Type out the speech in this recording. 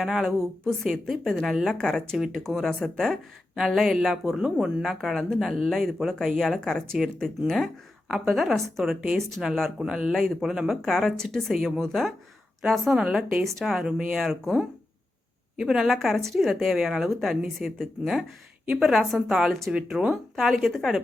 அளவு உப்பு சேர்த்து இப்போ இது நல்லா கரைச்சி விட்டுக்குவோம். ரசத்தை நல்லா எல்லா பொருளும் ஒன்றா கலந்து நல்லா இது போல் கையால் கரைச்சி எடுத்துக்குங்க. அப்போ தான் ரசத்தோட டேஸ்ட் நல்லாயிருக்கும். நல்லா இது போல் நம்ம கரைச்சிட்டு செய்யும் போது தான் ரசம் நல்லா டேஸ்ட்டாக அருமையாக இருக்கும். இப்போ நல்லா கரைச்சிட்டு இதில் தேவையான அளவு தண்ணி சேர்த்துக்குங்க. இப்போ ரசம் தாளித்து விட்டுருவோம். தாளிக்கிறதுக்கு அடுப்பு.